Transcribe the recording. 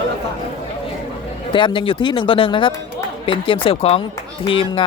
แต้มยังอยู่ที่1-1นะครับ เป็นเกมเสิร์ฟของทีมงาน